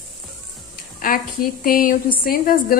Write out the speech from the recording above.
Aqui tem 800 gramas.